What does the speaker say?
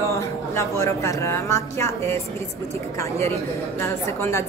Lavoro per Macchia e Spirits Boutique Cagliari, la seconda